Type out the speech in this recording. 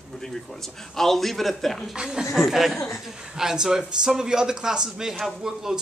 We're being recorded, so I'll leave it at that. Okay? And so if some of your other classes may have workloads